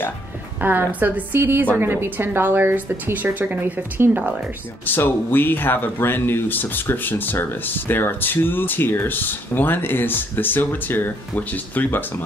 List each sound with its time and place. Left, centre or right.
0.6 s speech: right
4.8 s speech: left